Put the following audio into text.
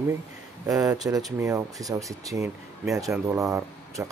369 200 دولار.